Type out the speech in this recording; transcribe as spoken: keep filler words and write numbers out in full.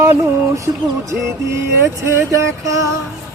মানুষ বুঝি দিয়েছে দেখা।